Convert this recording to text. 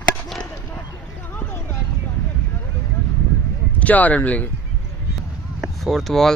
4 run मिलेंगे। Fourth ball.